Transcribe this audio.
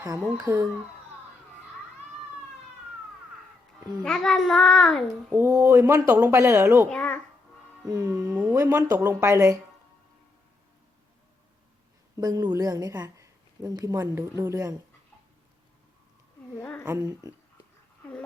5 โมงครึ่ง แล้วก็มอน โอ้ยม่อนตกลงไปเลยเหรอลูก Ja. โอ้ยม่อนตกลงไปเลย เบิ่งรู้เรื่องเนี่ยค่ะ เบิ่งพี่ม่อนดูรู้เรื่อง อัน